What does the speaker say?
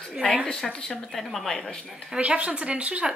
Ja. Eigentlich hatte ich ja mit deiner Mama gerechnet. Aber ich habe schon zu den